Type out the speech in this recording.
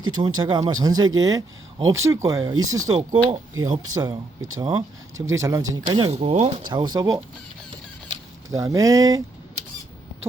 이렇게 좋은 차가 아마 전 세계에 없을 거예요. 있을 수 없고, 예, 없어요. 그렇죠? 지금 되게 잘 나온 차니까요. 요거 좌우 서보, 그 다음에.